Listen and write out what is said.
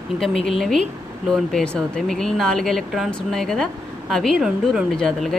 ఇంకా మిగిలినవి loan pairs అవుతాయి. మిగిలిన 4 ఎలక్ట్రాన్స్ ఉన్నాయి కదా, అవి 2 2 జతలుగా.